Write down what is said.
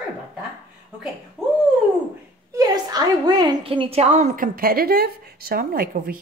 Sorry about that. Okay. Ooh, yes, I win. Can you tell I'm competitive? So I'm like over here.